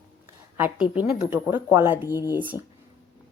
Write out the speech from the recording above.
আর টিফিনে দুটো করে কলা দিয়ে দিয়েছি।